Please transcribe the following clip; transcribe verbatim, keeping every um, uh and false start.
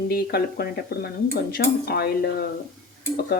పిండి కలుపుకునేటప్పుడు మనం కొంచెం ఆయిల్ ఒక.